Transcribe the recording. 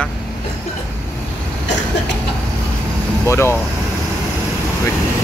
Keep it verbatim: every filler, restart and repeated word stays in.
Sembodo. Wih.